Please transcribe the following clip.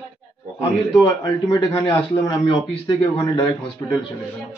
আমি তো আলটিমেট এখানে আসলাম, আমি অফিস থেকে ওখানে ডাইরেক্ট হসপিটাল চলে গেলাম।